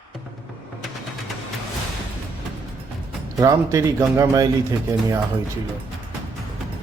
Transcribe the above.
রাম তেরি গঙ্গা মাইলি থেকে নেওয়া হয়েছিল।